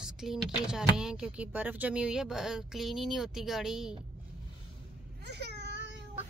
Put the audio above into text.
Clean किए जा रहे हैं क्योंकि बर्फ जमी हुई है, क्लीन ही नहीं होती गाड़ी।